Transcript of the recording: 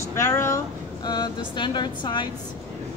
Barrel, the standard size.